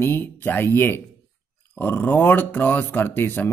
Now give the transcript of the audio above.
चाहिए और road cross करते समय।